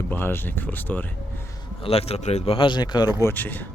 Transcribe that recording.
Багажник просторий. Електропривід багажника робочий.